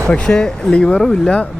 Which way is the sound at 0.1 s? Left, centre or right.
Centre.